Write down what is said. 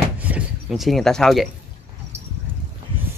Mình xin người ta sao vậy?